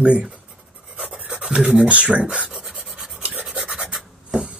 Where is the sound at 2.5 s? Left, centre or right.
Centre.